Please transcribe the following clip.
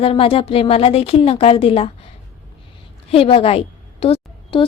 तर माझ्या प्रेमाला देखील नकार दिला. हे बघ आई, तू.